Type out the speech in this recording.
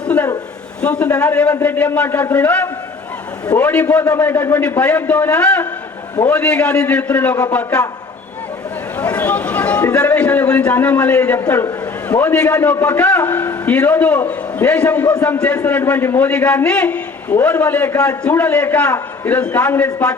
చూస్తున్నారు. చూస్తున్నారా రేవంత్ రెడ్డి ఏం మాట్లాడుతున్నాడు? ఓడిపోతామనేటటువంటి భయంతోన మోదీ గారిని తిడుతున్నాడు ఒక పక్క. రిజర్వేషన్ల గురించి అన్నమలయ్య చెప్తాడు. మోదీ గారిని ఒక పక్క, ఈ రోజు దేశం కోసం చేస్తున్నటువంటి మోదీ గారిని ఓర్వలేక చూడలేక ఈరోజు కాంగ్రెస్ పార్టీ.